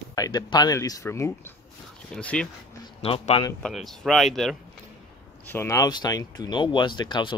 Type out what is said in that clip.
Right, the panel is removed. You can see, no panel is right there. So now it's time to know what's the cause of.